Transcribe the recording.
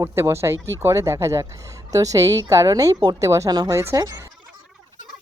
পড়তে বসাই, কি করে দেখা যাক। তো সেই কারণেই পড়তে বসানো হয়েছে।